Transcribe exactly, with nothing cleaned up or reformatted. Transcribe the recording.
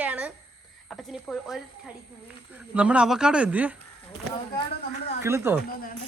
ആണ്. അപ്പച്ചനിപ്പോൾ ഒരു കടിക്ക് വീഴ്ത്തി. നമ്മുടെ അവക്കാടോ എന്ത് കിളുത്തോ?